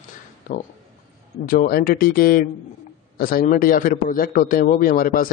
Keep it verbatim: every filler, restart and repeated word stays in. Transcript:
तो जो एंटिटी के असाइनमेंट या फिर प्रोजेक्ट होते हैं वो भी हमारे पास।